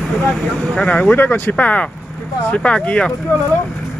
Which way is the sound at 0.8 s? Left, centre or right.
Left.